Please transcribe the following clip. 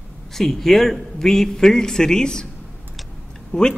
See, here we filled series with